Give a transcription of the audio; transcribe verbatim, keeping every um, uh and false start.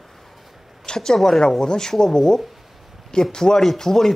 첫째 부활이라고 하거든. 휴거 보고. 이게 부활이 두 번이.